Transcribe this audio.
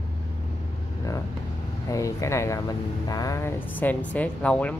Đó. Thì cái này là mình đã xem xét lâu lắm.